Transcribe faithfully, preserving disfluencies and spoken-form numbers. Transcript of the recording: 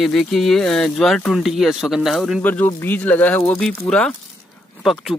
ये देखिए, ये ज्वार टुंटी की अश्वगंधा है और इन पर जो बीज लगा है वो भी पूरा पक चुका।